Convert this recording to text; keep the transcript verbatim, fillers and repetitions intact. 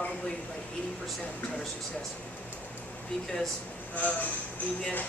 Probably like eighty percent of our success, because um, we get.